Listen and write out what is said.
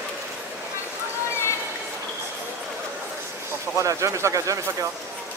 そこで準備しとけ、準備しとけよ。